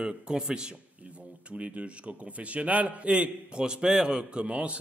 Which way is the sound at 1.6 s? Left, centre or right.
Right.